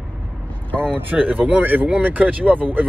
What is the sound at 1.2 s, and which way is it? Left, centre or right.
Speech, right.